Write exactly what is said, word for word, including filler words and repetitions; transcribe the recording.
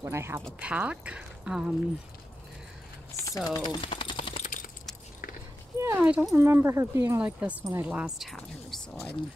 When I have a pack. Um, so yeah, I don't remember her being like this when I last had her, so I'm